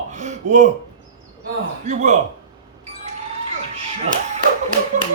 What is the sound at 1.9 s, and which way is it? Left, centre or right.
Speech, right.